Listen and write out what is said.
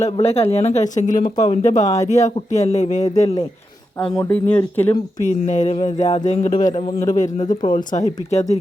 ഇവളെ കല്യാണം കഴിച്ചെങ്കിലും അപ്പോൾ അവന്റെ ഭാര്യ ആ കുട്ടിയല്ലേ, വേദയല്ലേ. അതുകൊണ്ട് ഇനി ഒരിക്കലും പിന്നെ രാധ ഇങ്ങോട്ട് വരുന്നത് പ്രോത്സാഹിപ്പിക്കാതിരിക്കുക.